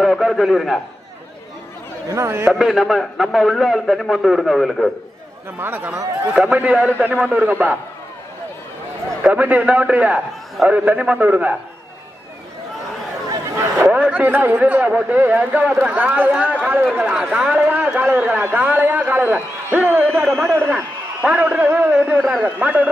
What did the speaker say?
உட்கார சொல்லிருங்க தம்பி. நம்ம உள்ள ஆள் தண்ணி மந்து விடுங்க. அவங்களுக்கு கமிட்டி யாரு தண்ணி மந்து விடுங்கப்பா. கமிட்டி என்ன பண்றியா? அவருக்கு தண்ணி மந்து விடுங்க. போட்டினா இதுலயா போட்டி எங்க மாத்திரம் காளையா காளையர்களா, காளையா காளையர்களா, காளையா காளையர்களா. வீரர்கள் வெட்டி விட்ட மாட்டை விடுங்க, மாட்டை விட்டுருங்க. வீரர்கள் வெட்டி விட்டார்கள், மாட்டை.